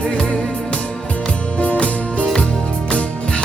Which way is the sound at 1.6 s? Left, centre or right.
Left.